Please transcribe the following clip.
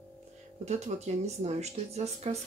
Вот это вот я не знаю, что это за сказка.